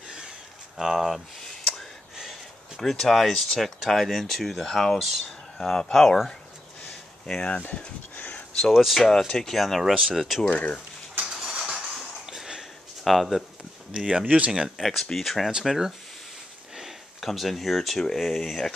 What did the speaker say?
The grid tie is tied into the house power, and so let's take you on the rest of the tour here. I'm using an XBee transmitter. Comes in here to a